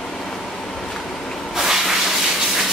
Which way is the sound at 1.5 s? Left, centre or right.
Centre.